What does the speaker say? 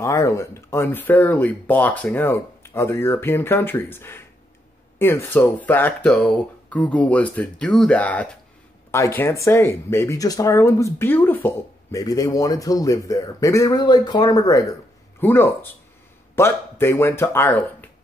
Ireland, unfairly boxing out other European countries. Ipso facto, Google was to do that, I can't say. Maybe just Ireland was beautiful. Maybe they wanted to live there. Maybe they really liked Conor McGregor. Who knows? But they went to Ireland.